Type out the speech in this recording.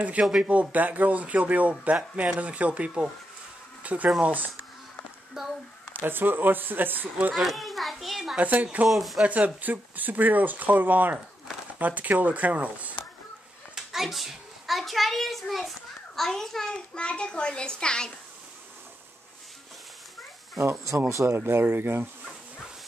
Doesn't kill people. Batgirl doesn't kill people. Batman doesn't kill people. Kill criminals. No. That's a code. That's a superhero's code of honor, not to kill the criminals. I try to use my magic horn this time. Oh, it's almost out of battery again.